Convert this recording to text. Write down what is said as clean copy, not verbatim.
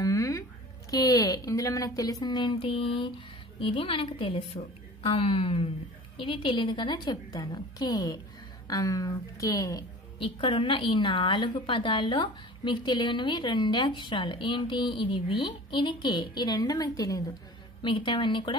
కే. ఇందులో మనకు తెలిసిందేంటి? ఇది మనకు తెలుసు అం. ఇది తెలియదు కదా, చెప్తాను. కే, కే. ఇక్కడున్న ఈ నాలుగు పదాల్లో మీకు తెలియనివి రెండే అక్షరాలు. ఏంటి? ఇది వి, ఇది కే. ఈ రెండు మీకు తెలియదు, మిగతావన్నీ కూడా.